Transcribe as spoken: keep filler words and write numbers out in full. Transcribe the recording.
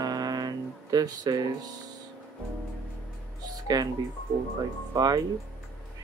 And this is can be four by five.